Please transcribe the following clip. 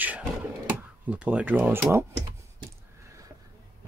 With a pull-out drawer as well.